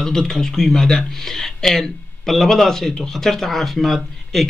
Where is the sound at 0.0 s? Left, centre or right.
Centre.